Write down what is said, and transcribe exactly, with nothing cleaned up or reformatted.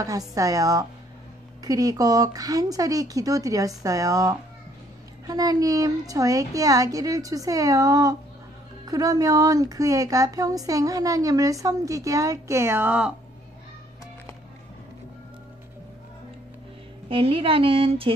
갔어요. 그리고 간절히 기도드렸어요. 하나님, 저에게 아기를 주세요. 그러면 그 애가 평생 하나님을 섬기게 할게요. 엘리라는 제